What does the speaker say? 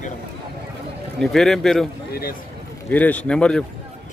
నీ పేరేం పేరు? వీరేష్. నెంబర్ చెప్పు.